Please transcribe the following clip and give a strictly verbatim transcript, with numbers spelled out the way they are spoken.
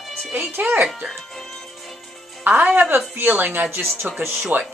A character. I have a feeling I just took a short.